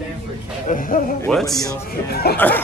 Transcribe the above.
What?